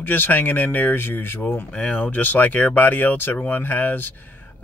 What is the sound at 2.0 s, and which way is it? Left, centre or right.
Speech, left.